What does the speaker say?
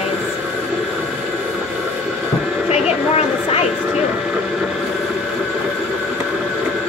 Try getting more on the sides too.